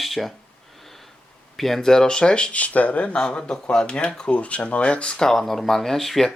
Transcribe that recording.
5, 0, 6, 4, nawet dokładnie, kurczę, no jak skała normalnie, świetnie.